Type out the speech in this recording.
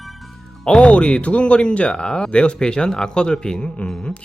우리 두근거림자 네오스페이션 아쿠아돌핀.